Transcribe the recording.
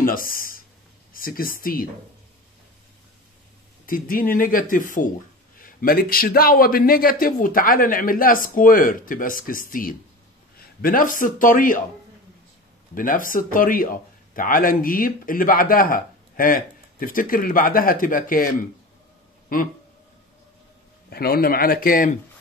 Minus 16 تديني negative 4. مالكش دعوة بال negative، وتعالى نعمل لها square تبقى 16. بنفس الطريقة تعالى نجيب اللي بعدها. ها، تفتكر اللي بعدها تبقى كام؟ هم؟ إحنا قلنا معانا كام؟